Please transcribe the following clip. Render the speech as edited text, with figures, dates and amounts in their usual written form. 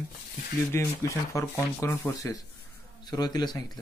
Equilibrium equation for concurrent forces सुरुवातीला सांगितलं.